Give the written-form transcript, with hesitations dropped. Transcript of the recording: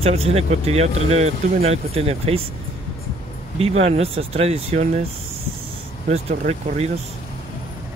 Estamos en el cotidiano 3 de octubre en el cotidiano en Face. Viva nuestras tradiciones, nuestros recorridos.